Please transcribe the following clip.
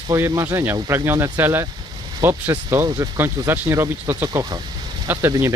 Swoje marzenia, upragnione cele poprzez to, że w końcu zacznie robić to, co kocha. A wtedy nie